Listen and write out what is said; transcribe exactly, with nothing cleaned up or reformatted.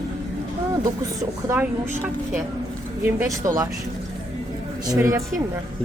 Aa, dokusu o kadar yumuşak ki. yirmi beş dolar. Şöyle Evet. yapayım mı?